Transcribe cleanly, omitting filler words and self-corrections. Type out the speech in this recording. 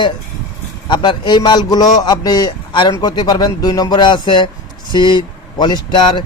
আপনার এই মালগুলো আপনি আয়রন করতে পারবেন। 2 নম্বরে আছে সিল্ক, পলিস্টার।